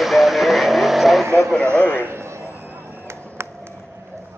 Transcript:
Down there, and it tightened up in a hurry.